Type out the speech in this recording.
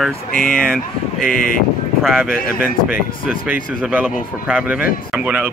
And a private event space. The space is available for private events. I'm going to open